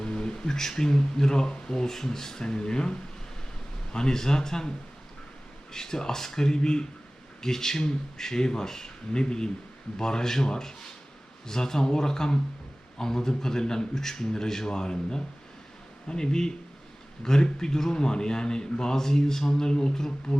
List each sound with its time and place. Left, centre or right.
0.0 s speech: left
2.5 s speech: left
5.7 s a man's voice: left